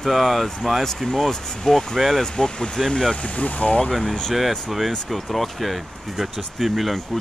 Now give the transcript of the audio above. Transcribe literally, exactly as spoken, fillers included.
Ta Zmajski most, bog Veles, bog podzemlja, ki bruha ogenj in žre slovenske otroke, ki ga časti Milan Kučan.